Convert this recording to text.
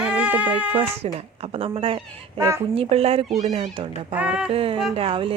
രാവിലത്തെ ബ്രേക്ക്ഫാസ്റ്റിനാണ്. അപ്പോൾ നമ്മുടെ കുഞ്ഞി പിള്ളേർ കൂടിനകത്തുണ്ട്. അപ്പോൾ അവർക്ക് രാവിലെ.